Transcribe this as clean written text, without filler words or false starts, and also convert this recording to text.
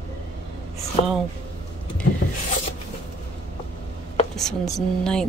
So this one's